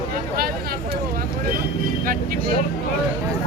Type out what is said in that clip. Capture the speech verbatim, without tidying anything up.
గట్టి.